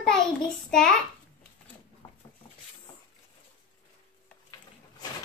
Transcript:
Baby Step.